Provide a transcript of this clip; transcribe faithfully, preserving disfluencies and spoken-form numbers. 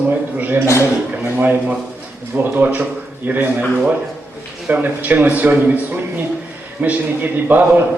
Моя дружина Марійка. Ми маємо двох дочок, Ірина і Оля. Певне причиною сьогодні відсутні. Ми ще не дід і баба.